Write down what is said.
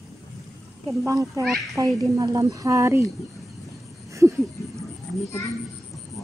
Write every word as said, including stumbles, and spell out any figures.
Kembang teratai di malam hari.